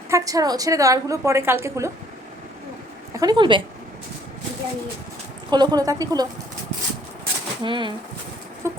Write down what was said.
থাক, ছাড়ো, ছেড়ে দাও, আরগুলো পরে কালকে খুলো। এখনই খুলবে? খোলো খোলো, তাড়াতাড়ি খোলো। খুব।